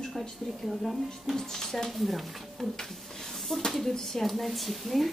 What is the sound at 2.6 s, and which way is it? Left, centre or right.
Speech, centre.